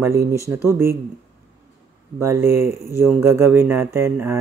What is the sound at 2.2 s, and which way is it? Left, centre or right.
Speech, centre.